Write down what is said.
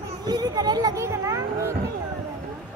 ये करंट लगेगा ना।